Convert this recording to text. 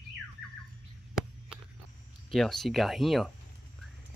Aqui, ó, cigarrinho, ó.